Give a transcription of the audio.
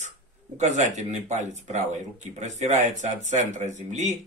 Указательный палец правой руки простирается от центра земли.